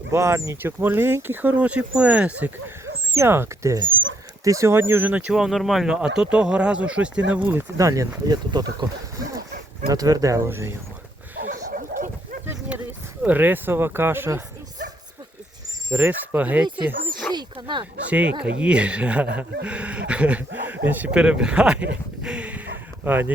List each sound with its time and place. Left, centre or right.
0.1 s speech: right; by 2.7 s centre
2.8 s speech: right
5.1 s speech: centre
7.8 s speech: right
8.4 s speech: right
9.9 s speech: right
13.2 s speech: right
15.9 s speech: right
16.6 s speech: right
17.3 s dog: right
18.1 s speech: centre
21.1 s speech: centre